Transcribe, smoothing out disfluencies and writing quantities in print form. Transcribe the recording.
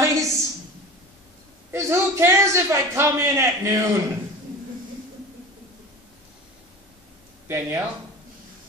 Nice is who cares if I come in at noon? Danielle?